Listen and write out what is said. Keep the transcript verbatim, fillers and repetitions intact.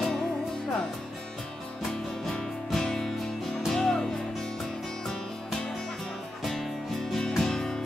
Night.